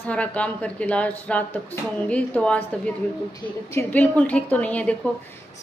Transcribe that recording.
सारा काम करके लास्ट रात तक सोऊंगी। तो आज तबीयत बिल्कुल ठीक है, ठीक बिल्कुल ठीक तो नहीं है। देखो।